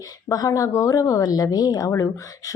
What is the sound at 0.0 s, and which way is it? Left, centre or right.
Speech, left.